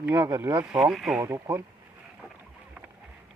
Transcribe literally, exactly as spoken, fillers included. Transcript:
เหยื่อก็เหลือสองตัวทุกคน